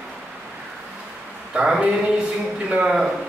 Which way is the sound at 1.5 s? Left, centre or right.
Centre.